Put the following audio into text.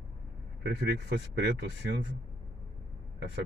Preferi que fosse preto ou cinza. Essa